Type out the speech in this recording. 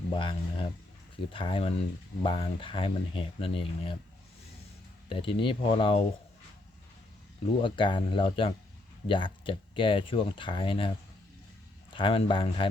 บางนะครับ คือท้ายมันบางท้ายมันแหบนั่นเองนะครับ แต่ทีนี้พอเรา รู้อาการเราจะ อยากจะแก้ช่วงท้ายนะครับ ท้ายมันบางท้าย